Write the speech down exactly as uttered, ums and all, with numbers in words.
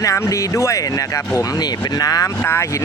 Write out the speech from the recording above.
น้ำดีด้วยนะครับผมนี่เป็นน้ำตาหิน